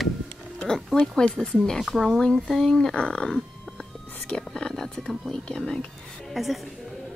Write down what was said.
Likewise, this neck rolling thing, skip that. That's a complete gimmick. As if.